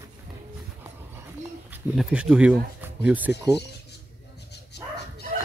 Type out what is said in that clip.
Bem na frente do rio. O rio secou.